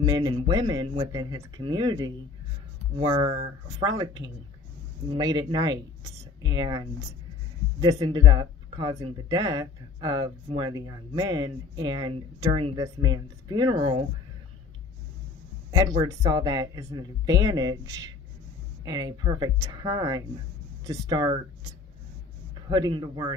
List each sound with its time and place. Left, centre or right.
0.0 s speech: centre
5.1 s speech: centre
7.8 s speech: centre
15.7 s speech: centre
22.7 s speech: centre